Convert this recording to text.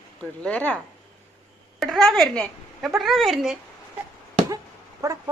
പിള്ളേരാ എവിടാ വരുന്നേ? എവിടാ വരുന്നേ? പോടാ.